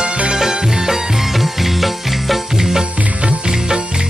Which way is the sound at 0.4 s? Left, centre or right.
Centre.